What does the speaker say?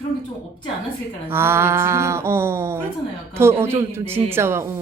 그런 게 좀 없지 않았을까라는 생각을 지금 해봐요. 그렇잖아요. 약간 더, 좀 연예인인데 진짜,